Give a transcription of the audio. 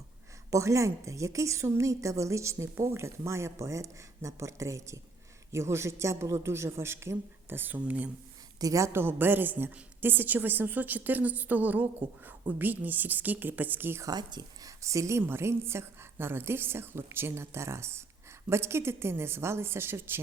Погляньте, який сумний та величний погляд має поет на портреті. Його життя було дуже важким та сумним. 9 березня 1814 року у бідній сільській кріпацькій хаті в селі Маринцях народився хлопчина Тарас. Батьки дитини звалися Шевченко.